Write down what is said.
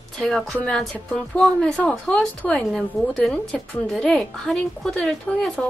제가 구매한 제품 포함해서 서울스토어에 있는 모든 제품들을 할인 코드를 통해서